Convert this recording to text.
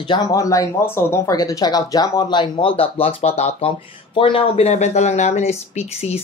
Jam Online Mall. So don't forget to check out jamonlinemall.blogspot.com. For now, binebenta lang namin is Pixie.